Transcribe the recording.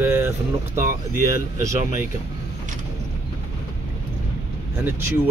في النقطة ديال جامايكا. هنا.